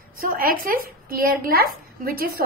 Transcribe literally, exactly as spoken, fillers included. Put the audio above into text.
So X is clear glass which is